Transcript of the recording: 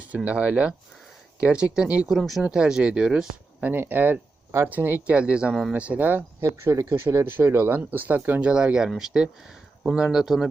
Üstünde hala. Gerçekten iyi kurumuşunu tercih ediyoruz. Hani eğer Artvin'e ilk geldiği zaman mesela hep şöyle köşeleri şöyle olan ıslak yoncalar gelmişti. Bunların da tonu